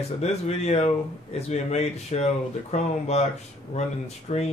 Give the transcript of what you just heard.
So this video is being made to show the Chromebox running